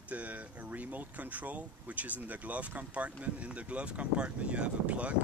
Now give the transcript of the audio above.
A remote control, which is in the glove compartment. In the glove compartment you have a plug.